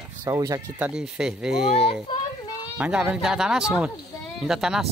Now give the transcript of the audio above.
Só hoje aqui tá de ferver. Mas ainda tá na sombra. Ainda tá na